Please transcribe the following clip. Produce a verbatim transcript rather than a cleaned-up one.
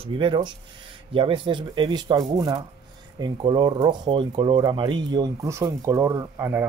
Viveros, y a veces he visto alguna en color rojo, en color amarillo, incluso en color anaranjado.